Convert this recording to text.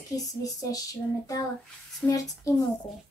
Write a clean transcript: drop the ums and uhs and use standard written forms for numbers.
Свистящего металла, смерть и муку.